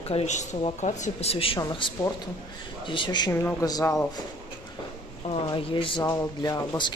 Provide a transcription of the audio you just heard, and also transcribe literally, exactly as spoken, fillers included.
Количество локаций, посвященных спорту. Здесь очень много залов. Есть зал для баскетбола.